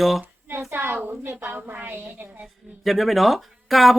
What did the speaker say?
နှစ်စကိုနှစ်ပေါင်းထားရင်တစ်ထပ်စနစ်။ ပြန်ပြောမယ်နော်ကာ။